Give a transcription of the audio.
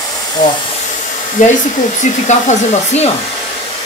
Ó. E aí se ficar fazendo assim, ó.